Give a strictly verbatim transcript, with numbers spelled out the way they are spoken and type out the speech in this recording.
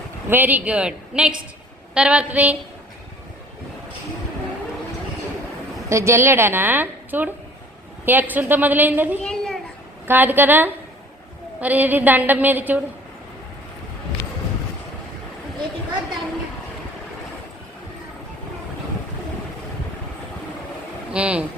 Very good. Next, తర్వాతది జల్లెడనా? చూడు, ఏ అక్షరంతో మొదలైంది అది? కాదు కదా. మరి ఇది దండం మీద చూడు. ఇదిగో దండ. ఉమ్.